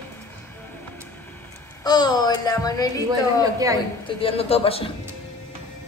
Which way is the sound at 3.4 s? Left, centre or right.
Centre.